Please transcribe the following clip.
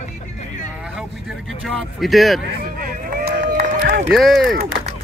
I hope we did a good job for you did. Yay!